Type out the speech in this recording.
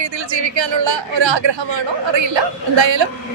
രീതിയിൽ ജീവിക്കാനുള്ള ഒരു ആഗ്രഹമാണോ അറിയില്ല. എന്തായാലും.